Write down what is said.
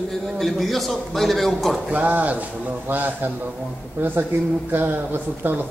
El envidioso va y le pega un corte. Claro, pues lo rajan, por eso aquí nunca ha resultado los.